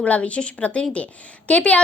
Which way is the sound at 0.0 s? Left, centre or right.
Left.